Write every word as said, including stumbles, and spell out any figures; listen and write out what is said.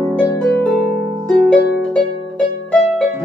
(no speech)